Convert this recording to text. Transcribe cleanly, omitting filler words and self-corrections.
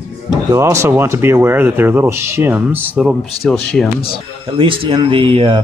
You'll also want to be aware that there are little shims, little steel shims, at least in the